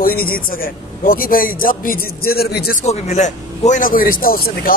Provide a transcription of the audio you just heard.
कोई नहीं जीत सके। रॉकी भाई जब भी जिधर भी जिसको भी मिले कोई ना कोई रिश्ता उससे निकाल।